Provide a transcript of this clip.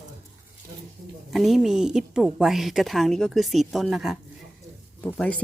อันนี้มีอิดปลูกไว้กระถางนี้ก็คือ4ต้นนะคะ ปลูกไว้